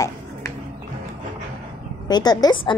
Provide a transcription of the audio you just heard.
Created this.